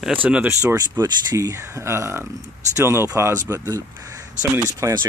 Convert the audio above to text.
That's another source Butch T. Still no pods, but some of these plants are